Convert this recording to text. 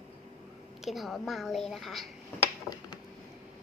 กลิ่นหอมมากเลยนะคะ